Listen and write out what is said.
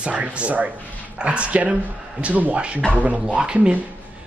Sorry, sorry. Let's get him into the washroom. We're going to lock him in.